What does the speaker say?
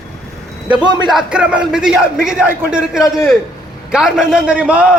இந்த பூமியில் அக்கிரமங்கள் மிகுதியாய் கொண்டிருக்கிறது. காரணம் என்ன தெரியுமா?